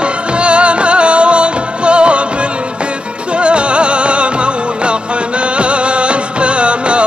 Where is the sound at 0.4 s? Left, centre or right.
Right.